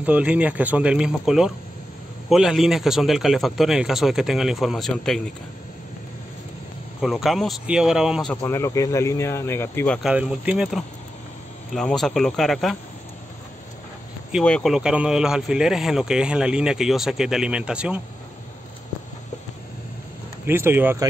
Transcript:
Dos líneas que son del mismo color o las líneas que son del calefactor en el caso de que tengan la información técnica. Colocamos y ahora vamos a poner lo que es la línea negativa acá del multímetro. La vamos a colocar acá y voy a colocar uno de los alfileres en lo que es en la línea que yo sé que es de alimentación. Listo, yo acá